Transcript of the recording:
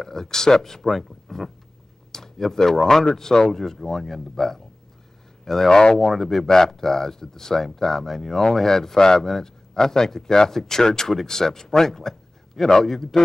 Accept sprinkling. If there were 100 soldiers going into battle, and they all wanted to be baptized at the same time, and you only had 5 minutes, I think the Catholic Church would accept sprinkling. You know, you could do